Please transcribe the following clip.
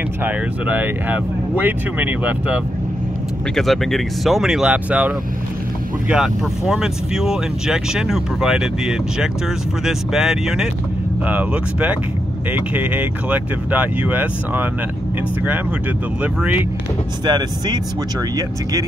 Tires that I have way too many left of because I've been getting so many laps out of. We've got Performance Fuel Injection, who provided the injectors for this bad unit. LookSpec, aka collective.us on Instagram, who did the livery. Status seats, which are yet to get